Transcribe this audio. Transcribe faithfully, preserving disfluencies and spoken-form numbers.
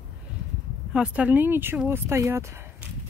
А остальные ничего, стоят.